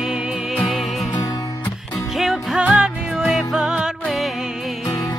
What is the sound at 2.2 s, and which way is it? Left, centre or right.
Music, centre.